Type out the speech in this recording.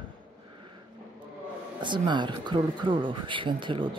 Zmarł król królów, święty Ludwik.